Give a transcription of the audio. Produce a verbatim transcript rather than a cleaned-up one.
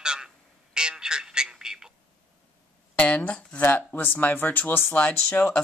Some interesting people. And that was my virtual slideshow of